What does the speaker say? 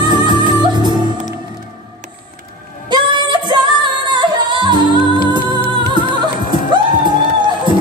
여인이잖아요.